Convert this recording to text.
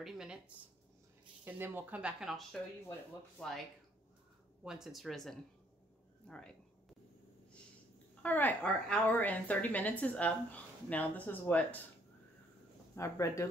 30 minutes, and then we'll come back and I'll show you what it looks like once it's risen. All right. All right, our hour and 30 minutes is up. Now this is what our bread dough